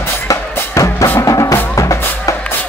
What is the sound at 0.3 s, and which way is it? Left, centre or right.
Drum, left.